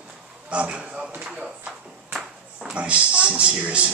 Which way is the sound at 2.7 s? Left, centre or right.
Right.